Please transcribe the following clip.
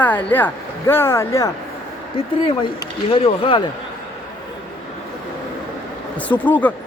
Галя, Галя, підтримай Ігорьо, Галя. Супруга.